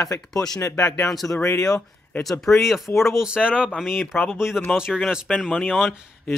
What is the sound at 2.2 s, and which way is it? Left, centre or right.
Speech, centre.